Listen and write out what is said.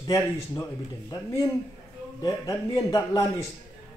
There is no evidence. That means that land is.